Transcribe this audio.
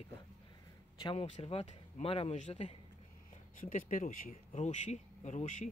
Ce am observat, marea majoritate sunteți pe roșii. Roșii, roșii.